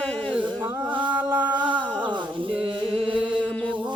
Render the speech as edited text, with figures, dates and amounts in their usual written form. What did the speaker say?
Pala ne mo.